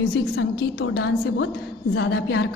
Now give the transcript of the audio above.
Music, संगीत और dance से बहुत ज़्यादा प्यार।